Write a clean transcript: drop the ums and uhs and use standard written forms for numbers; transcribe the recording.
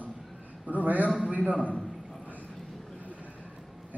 ഒരു റെയർ ബ്രീഡാണ്.